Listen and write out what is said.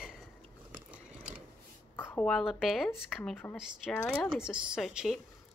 Koala bears coming from Australia. These are so cheap.